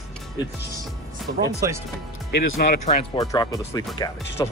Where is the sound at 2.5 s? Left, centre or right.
Left.